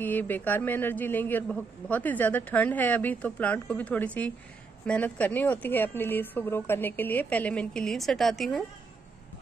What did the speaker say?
ये बेकार में एनर्जी लेंगी और बहुत, बहुत ही ज़्यादा ठंड है अभी, तो प्लांट को भी थोड़ी सी मेहनत करनी होती है अपनी लीव्स को ग्रो करने के लिए। पहले मैं इनकी लीव्स हटाती हूँ।